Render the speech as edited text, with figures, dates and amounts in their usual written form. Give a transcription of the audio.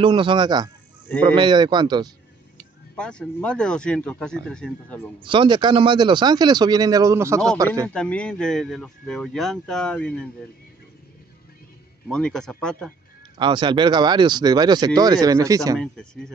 Alumnos son acá? ¿Un promedio de cuántos? Más de 200, casi 300 alumnos. ¿Son de acá nomás de Los Ángeles o vienen de algunas otras partes? No, vienen también de Ollanta, vienen de Mónica Zapata. Ah, o sea, alberga varios, de varios sectores, se benefician. Sí.